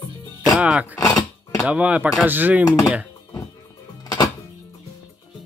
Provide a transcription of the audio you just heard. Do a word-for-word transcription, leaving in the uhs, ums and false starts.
Так, давай, покажи мне.